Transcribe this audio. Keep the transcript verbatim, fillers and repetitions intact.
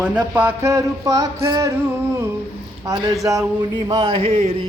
मन पाखरू पाखरू आलं जाऊनी माहेरी.